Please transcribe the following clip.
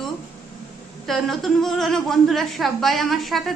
তো নতুন পুরনো বন্ধুরা সবাই আমার সাথে।